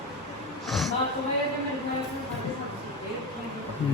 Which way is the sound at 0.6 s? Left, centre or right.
Centre.